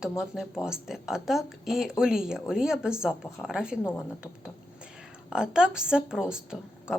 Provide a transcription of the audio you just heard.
Томатної пасти. А так і олія. Олія без запаха, рафінована, тобто. А так все просто.